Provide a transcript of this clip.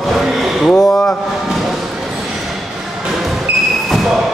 Во.